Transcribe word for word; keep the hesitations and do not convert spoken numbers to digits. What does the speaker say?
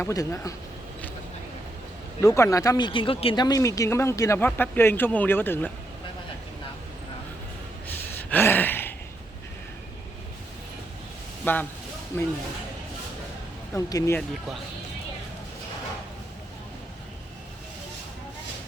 พูดถึงอะ ดูก่อนนะถ้ามีกินก็กินถ้าไม่มีกินก็ไม่ต้องกินนะเพราะแป๊บเดียวเองชั่วโมงเดียวก็ถึงแล้ว ไม่มาอยากกินน้ำ เฮ้ย บามไม่มี ต้องกินเนี่ยดีกว่า